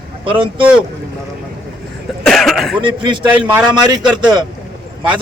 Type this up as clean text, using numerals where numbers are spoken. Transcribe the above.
परंतु कोणी free style मारामारी करतं. माझं.